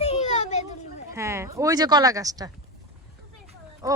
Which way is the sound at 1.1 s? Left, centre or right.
Centre.